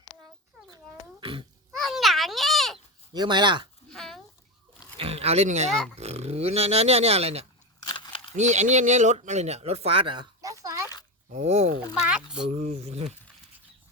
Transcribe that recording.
ข้างหลังไง เยอะไหมล่ะ หาง เอาเล่นยังไงเอาเนี่ยอะไรเนี่ย นี่อันนี้รถอะไรเนี่ยรถฟาสเหรอ รถไฟ โอ้ บัส ดู